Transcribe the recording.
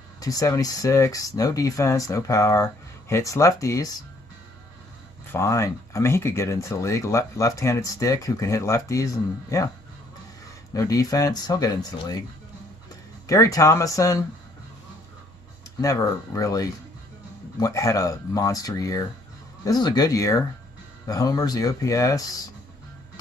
276, no defense, no power. Hits lefties. Fine. I mean, he could get into the league. Left-handed stick who can hit lefties, and yeah. No defense. He'll get into the league. Gary Thomasson never really had a monster year. This is a good year. The homers, the OPS.